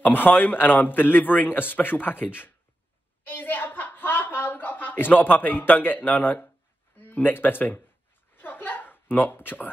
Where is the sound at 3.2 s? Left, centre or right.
Left.